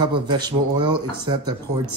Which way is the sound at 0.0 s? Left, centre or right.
Centre.